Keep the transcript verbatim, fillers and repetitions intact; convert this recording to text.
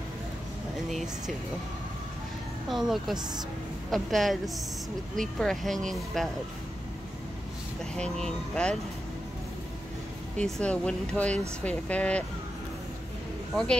And these two. Oh, look, a, a bed, a sleeper hanging bed. The hanging bed. These little wooden toys for your ferret. Organic.